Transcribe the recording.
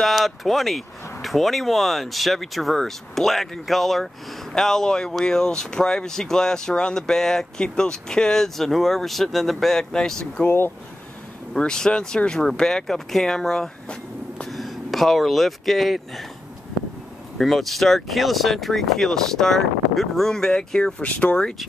Out 2021 Chevy Traverse, black in color, alloy wheels, privacy glass around the back. Keep those kids and whoever's sitting in the back nice and cool. Rear sensors, rear backup camera, power lift gate, remote start, keyless entry, keyless start. Good room back here for storage.